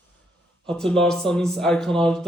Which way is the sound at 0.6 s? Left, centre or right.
Centre.